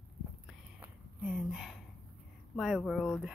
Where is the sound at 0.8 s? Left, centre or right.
Centre.